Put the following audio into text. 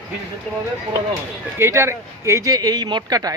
বিশেষত্বভাবে পোড়া দেওয়া হয়। এইটার এই যে এই মটকাটা।